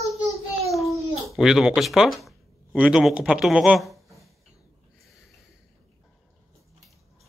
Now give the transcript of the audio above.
주세요, 우유. 우유도 먹고 싶어? 우유도 먹고 밥도 먹어?